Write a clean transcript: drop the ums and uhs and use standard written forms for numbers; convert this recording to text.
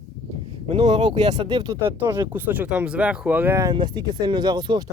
Минулого року я садив тут теж кусочок там зверху, але настільки сильно заросло, що